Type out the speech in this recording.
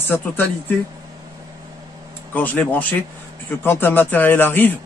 Sa totalité quand je l'ai branché, puisque quand un matériel arrive,